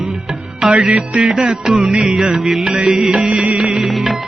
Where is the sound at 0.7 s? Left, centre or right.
Right.